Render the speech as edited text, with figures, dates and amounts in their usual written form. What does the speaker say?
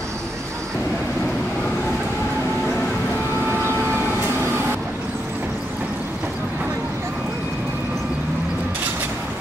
(no speech)